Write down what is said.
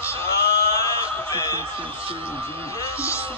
But you can't stop seeing Jenny.